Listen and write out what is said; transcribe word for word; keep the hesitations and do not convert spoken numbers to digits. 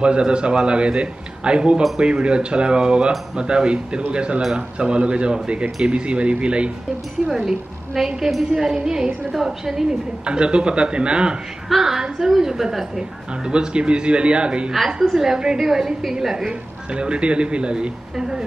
बहुत ज़्यादा सवाल आ गए थे। I hope आपको ये वीडियो अच्छा लगा होगा। बता भाई तेरे को कैसा लगा सवालों के जवाब देके? केबीसी वाली फील आई? केबीसी वाली नहीं, केबीसी वाली नहीं आई, इसमें तो ऑप्शन ही नहीं थे। आंसर तो पता थे ना? हाँ आंसर मुझे पता थे। हाँ तो बस केबीसी वाली आ गई। आज तो सेलिब्रिटी वाली फील आ गई। सेलिब्रिटी वाली फील आ गई।